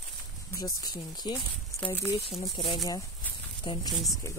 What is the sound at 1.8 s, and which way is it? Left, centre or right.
Speech, left.